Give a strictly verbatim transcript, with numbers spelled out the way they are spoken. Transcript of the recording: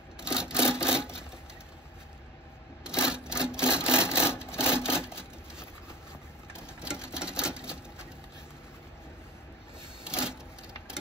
(no speech)